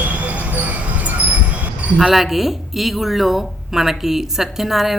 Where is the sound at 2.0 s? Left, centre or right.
Centre.